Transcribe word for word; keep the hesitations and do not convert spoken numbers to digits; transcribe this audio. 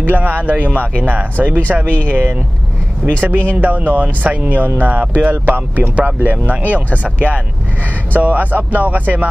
Biglang aandar yung makina. So ibig sabihin, ibig sabihin daw noon, sign yon na fuel pump yung problem ng iyong sasakyan. So as of now kasi mga